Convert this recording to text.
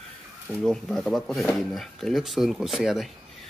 Thùng nhôm, và các bác có thể nhìn cái nước sơn của xe đây.